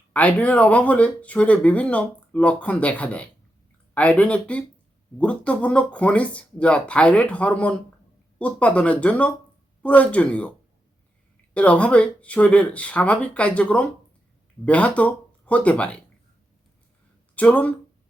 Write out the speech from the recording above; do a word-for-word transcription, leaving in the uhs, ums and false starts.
আয়োডিনের অভাব হলে শরীরে বিভিন্ন লক্ষণ দেখা দেয়। আয়োডিন একটি গুরুত্বপূর্ণ খনিজ যা থাইরয়েড হরমোন উৎপাদনের জন্য প্রয়োজনীয়। এর অভাবে শরীরের স্বাভাবিক কার্যক্রম ব্যাহত হতে পারে। চলুন।